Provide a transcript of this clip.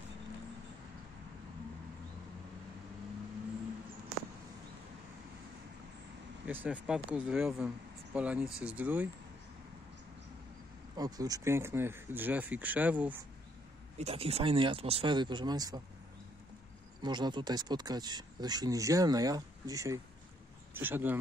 Jestem w Parku Zdrojowym w Polanicy Zdrój. Oprócz pięknych drzew i krzewów i takiej fajnej atmosfery, proszę Państwa, można tutaj spotkać rośliny zielne. Ja dzisiaj przyszedłem